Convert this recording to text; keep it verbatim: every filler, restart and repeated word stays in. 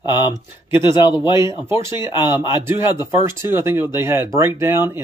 Um, get this out of the way. Unfortunately, um, I do have the first two. I think they had Breakdown.